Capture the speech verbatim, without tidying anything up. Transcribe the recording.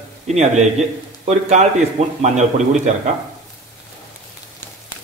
ഇനി അതിലേക്ക് ഒരു കാൽ ടീസ്പൂൺ മഞ്ഞൾപ്പൊടി കൂടി ചേർക്കാം.